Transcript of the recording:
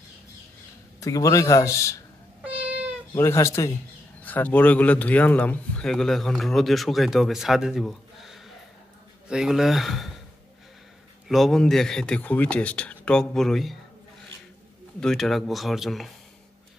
তুই কি বড়ই খাস? বড়ই খাস তুই? বড়ইগুলো ধুয়ে আনলাম, এগুলো এখন রোদে শুকাইতে হবে, ছাদে দিব। তো এগুলা লবণ দিয়ে খাইতে খুবই টেস্ট, টক বড়ই দুইটা রাখবো খাওয়ার জন্য।